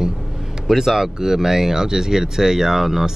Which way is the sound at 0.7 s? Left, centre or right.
Centre.